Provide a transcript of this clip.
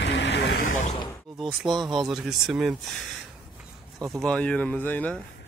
Videolarni boshladik. Do'stlar, hozirgi sement sotadigan yerimizda yine.